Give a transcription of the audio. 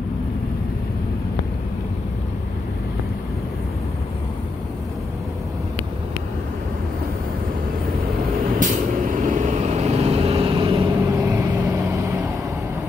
(no speech)